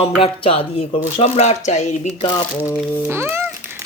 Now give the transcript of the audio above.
সম্রাট চা দিয়ে করবো, সম্রাট চায়ের বিজ্ঞাপন।